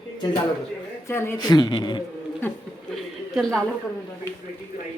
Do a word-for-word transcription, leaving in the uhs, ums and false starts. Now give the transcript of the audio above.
चल, जा लवकर. चल, येते. चल, जा लवकर म्हणतो.